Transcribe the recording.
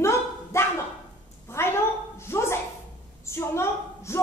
Nom Darnand. Prénom Joseph. Surnom Jo.